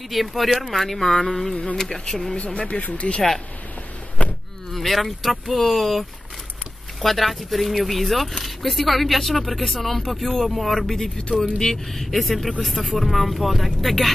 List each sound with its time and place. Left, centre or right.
0.1 s speech: centre
2.3 s speech: left
4.7 s speech: centre